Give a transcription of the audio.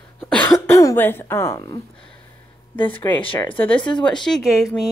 With this gray shirt. So this is what she gave me.